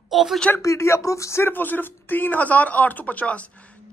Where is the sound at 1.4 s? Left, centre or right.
Left.